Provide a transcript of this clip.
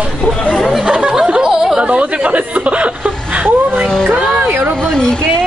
나 넘어질 뻔했어. Oh my god! 여러분, 이게.